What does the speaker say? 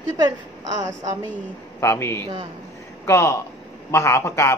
ที่เป็น สามี สามี ก็มหาพกา